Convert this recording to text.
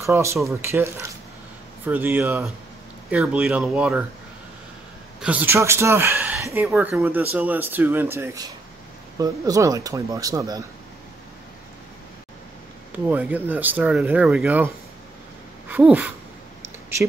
Crossover kit for the air bleed on the water, because the truck stuff ain't working with this LS2 intake. But it's only like 20 bucks, not bad. Boy, getting that started. Here we go. Whew. Cheap.